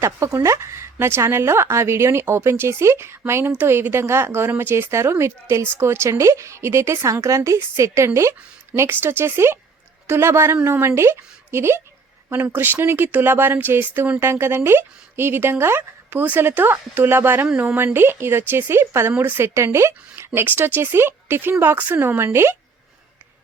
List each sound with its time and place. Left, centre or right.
0.0 s a woman's voice: right
20.4 s a woman's voice: right